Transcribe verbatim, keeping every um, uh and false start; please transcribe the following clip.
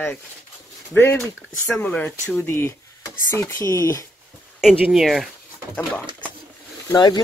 Very similar to the C T Engineer M-Box. Now if you